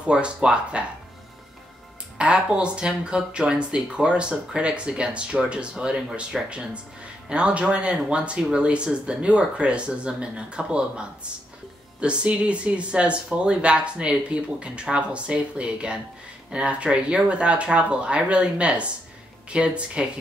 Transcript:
For squawk that. Apple's Tim Cook joins the chorus of critics against Georgia's voting restrictions, and I'll join in once he releases the newer criticism in a couple of months. The CDC says fully vaccinated people can travel safely again, and after a year without travel, I really miss kids kicking.